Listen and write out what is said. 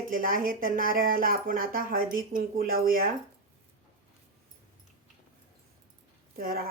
घेतलेला आहे. तर नारळाला आपण आता हळदी कुंकू लावूया. तर.